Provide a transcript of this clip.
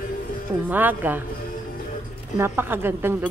Umaga. Napakagandang lugar.